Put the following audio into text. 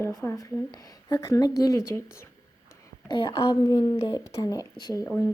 Falan filan yakında gelecek. Abimin de bir tane şey oyun.